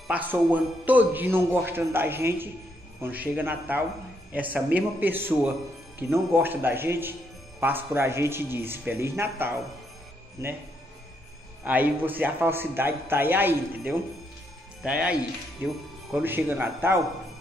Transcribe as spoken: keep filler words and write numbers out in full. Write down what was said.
Passou o ano todinho não gostando da gente. Quando chega Natal, essa mesma pessoa que não gosta da gente passa por a gente e diz Feliz Natal, né? Aí você, a falsidade tá aí, aí, entendeu? Tá aí, entendeu? Quando chega Natal,